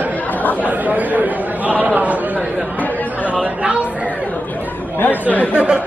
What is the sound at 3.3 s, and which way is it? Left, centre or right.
Chatter, right.